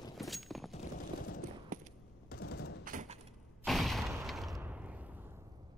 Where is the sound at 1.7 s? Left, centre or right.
Right.